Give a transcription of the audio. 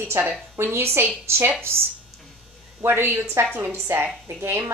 Each other. When you say chips, what are you expecting him to say? The game?